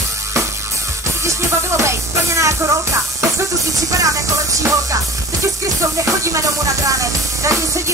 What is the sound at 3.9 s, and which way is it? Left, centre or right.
Music, right.